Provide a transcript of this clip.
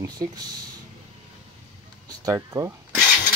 6. Start ko.